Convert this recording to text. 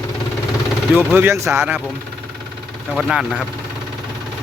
อยู่อำเภอเวียงสานะครับผม จังหวัดน่านนะครับ